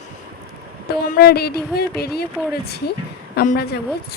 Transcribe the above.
তো আমরা রেডি হয়ে বেরিয়ে পড়েছি, আমরা যাব।